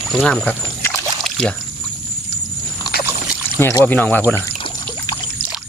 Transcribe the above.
ตัวงามครับ เดี๋ยว เนี่ยเขาว่าพี่น้องว่าพุ่นอ่ะ